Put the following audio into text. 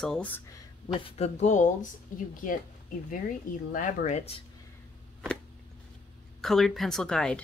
With the golds, you get a very elaborate colored pencil guide.